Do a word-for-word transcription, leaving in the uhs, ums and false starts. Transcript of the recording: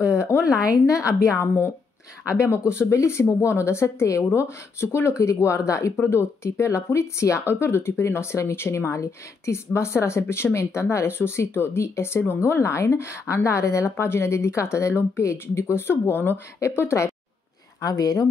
Eh, online abbiamo Abbiamo questo bellissimo buono da sette euro su quello che riguarda i prodotti per la pulizia o i prodotti per i nostri amici animali. Ti basterà semplicemente andare sul sito di Esselunga Online, andare nella pagina dedicata nell'home page di questo buono e potrai avere un